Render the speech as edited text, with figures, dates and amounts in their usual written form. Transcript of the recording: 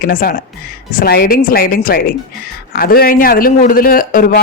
ആണ്. Sliding, sliding, sliding. അത് കഴിഞ്ഞ് അതിലും കൂടുതൽ ഒരുപാട്.